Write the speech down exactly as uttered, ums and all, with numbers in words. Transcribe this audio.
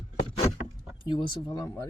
Yuvası falan var.